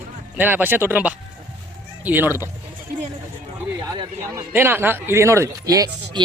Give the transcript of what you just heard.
நான் ஃபஸ்ட்டே தொட்டுறேன்ப்பா. இது என்னோடதுப்பா. ஏ, நான் இது என்னோடது. ஏ.